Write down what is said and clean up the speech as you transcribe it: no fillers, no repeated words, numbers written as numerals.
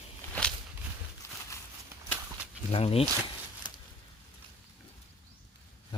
หลังนี้